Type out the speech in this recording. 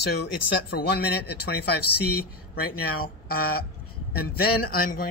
So it's set for 1 minute at 25 C right now. And then I'm going